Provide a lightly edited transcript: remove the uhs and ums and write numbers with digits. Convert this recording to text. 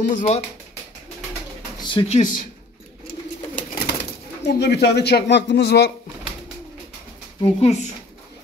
Var. 8. Burada bir tane çakmaklımız var. 9.